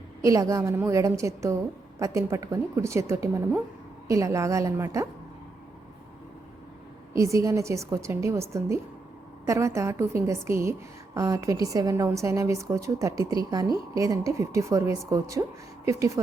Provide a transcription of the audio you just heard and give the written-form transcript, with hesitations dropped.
ఇలాగా మనము ఎడమ చేత్తో పత్తిని పట్టుకొని కుడి చేత్తోటి మనము ఇలా లాగాలన్నమాట. ఈజీగానే చేసుకోవచ్చండి, వస్తుంది. తర్వాత 2 ఫింగర్స్కి 27 రౌండ్స్ అయినా వేసుకోవచ్చు, 33 కానీ లేదంటే 54 వేసుకోవచ్చు. 54.